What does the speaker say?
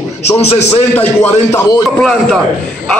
Son 60 y 40 voltios. Planta.